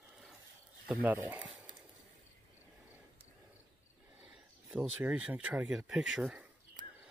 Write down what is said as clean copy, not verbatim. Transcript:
The metal. Phil's here. He's going to try to get a picture.